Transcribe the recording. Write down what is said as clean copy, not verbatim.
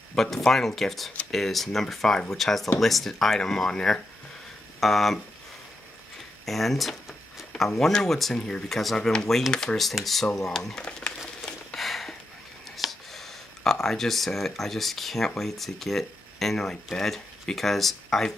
But the final gift is number 5, which has the listed item on there. And I wonder what's in here because I've been waiting for this thing so long. My goodness. I just can't wait to get into my bed because I've